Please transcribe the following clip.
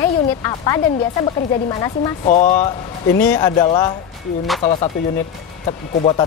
Unit apa dan biasa bekerja di mana sih, Mas? Oh, ini adalah unit, salah satu unit Kubota.